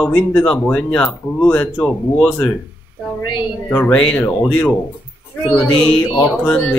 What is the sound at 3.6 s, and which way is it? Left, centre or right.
Speech, left.